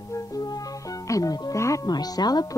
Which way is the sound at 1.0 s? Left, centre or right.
Left.